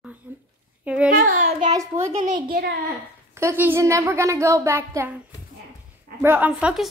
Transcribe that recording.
You ready? Hello, guys. We're gonna get a cookies and then we're gonna go back down. Yeah. Bro, I'm focused.